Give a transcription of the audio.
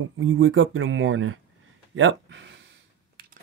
When you wake up in the morning. Yep.